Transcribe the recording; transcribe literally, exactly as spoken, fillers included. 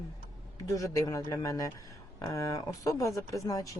Дуже дивна для мене е, особа за призначенням.